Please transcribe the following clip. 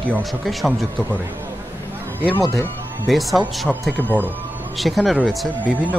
অংশকে সংযুক্ত করে। এর মধ্যে বে সাউথ সবথেকে বড়। সেখানে রয়েছে বিভিন্ন।